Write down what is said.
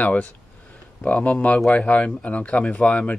Hours, but I'm on my way home and I'm coming via